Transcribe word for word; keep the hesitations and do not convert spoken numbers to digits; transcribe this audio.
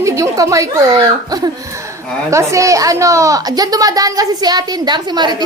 Yung kamay ko. Kasi ano, diyan dumadaan kasi si Ate Indang, si Marites.